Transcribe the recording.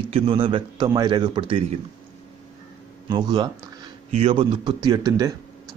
എന്ന് വ്യക്തമായി രേഖപ്പെടുത്തിയിരിക്കുന്നു. നോക്കുക, ഇയ്യോബ് 38-ന്റെ.